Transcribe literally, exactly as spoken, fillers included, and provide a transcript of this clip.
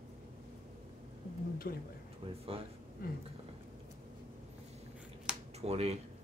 Twenty-five. Twenty-five? Mm. Okay. Twenty.